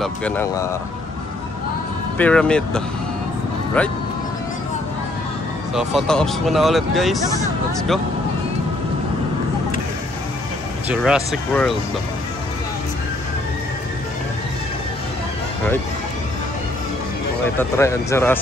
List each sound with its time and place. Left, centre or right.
0.0 s speech: centre
2.1 s speech: centre
5.8 s speech: centre
10.9 s speech: centre
17.6 s speech: centre